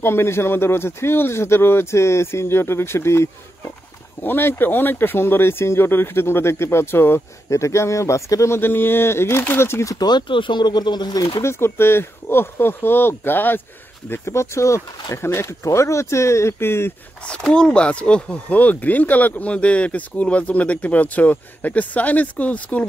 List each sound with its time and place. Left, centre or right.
0.0 s speech: left
8.5 s speech: left
9.9 s speech: left
11.4 s speech: left
17.3 s speech: centre